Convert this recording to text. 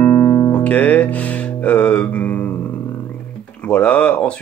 Ok. Voilà. Ensuite,